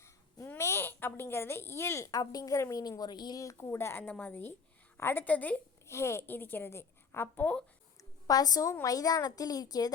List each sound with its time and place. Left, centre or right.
0.4 s a sound: left
2.0 s a woman's voice: left
3.0 s a woman's voice: left
3.4 s a woman's voice: left; by 5.6 s centre
5.9 s a woman's voice: left
8.3 s a woman's voice: left